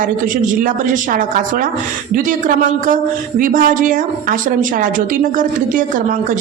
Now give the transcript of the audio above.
पारितोषिक जिल्हा परिषद शाळा कासोळा, द्वितीय क्रमांक विभाजय आश्रमशाळा ज्योतिनगर, तृतीय क्रमांक.